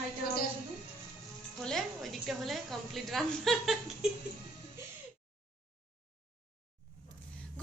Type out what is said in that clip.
হলে ওই দিকটা হলে কমপ্লিট রান্না।